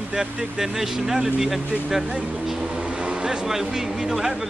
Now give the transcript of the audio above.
There, take their nationality and take their language. That's why we don't have a